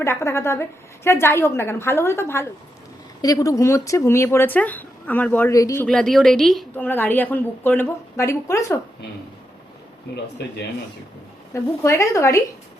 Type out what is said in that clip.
Doctor দেখাতে হবে, সেটা যাই হোক না কেন, ভালো হলে তো ভালো। এই যে কুটু ঘুমোচ্ছে, ঘুমিয়ে পড়েছে। আমার বর রেডি, শুক্লা দিয়েও রেডি। তো আমরা গাড়ি এখন বুক করে নেবো। গাড়ি বুক করেছো? হুম, রাস্তায় জ্যাম আছে খুব। বুক হয়ে গেছে তো গাড়ি?